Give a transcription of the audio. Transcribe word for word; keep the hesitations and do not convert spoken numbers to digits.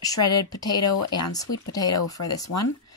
shredded potato and sweet potato for this one.